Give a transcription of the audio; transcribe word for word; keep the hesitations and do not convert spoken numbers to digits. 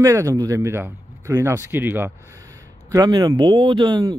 미터 정도 됩니다. Greenhouse 길이가. 그러면은 모든